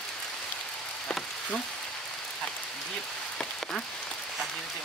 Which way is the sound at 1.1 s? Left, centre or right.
Centre.